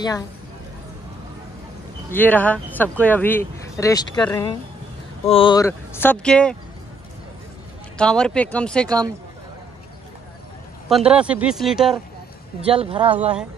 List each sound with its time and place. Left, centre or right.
2.0 s speech: centre
8.0 s speech: centre
8.8 s speech: centre
10.9 s speech: centre
12.6 s speech: centre